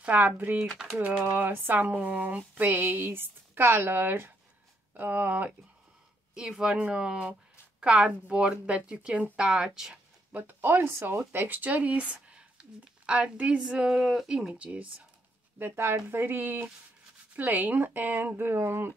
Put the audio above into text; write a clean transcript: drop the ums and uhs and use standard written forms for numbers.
Fabric, some paste, color, even cardboard that you can touch. But also texture are these images that are very plain and